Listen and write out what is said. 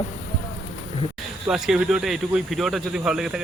তো আজকে ভিডিওটা এইটুকুই। ভিডিওটা যদি ভালো লেগে থাকে।